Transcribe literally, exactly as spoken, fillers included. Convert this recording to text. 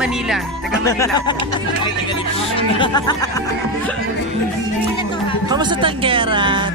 Manila. Taga Manila. Kamusta Tanggera?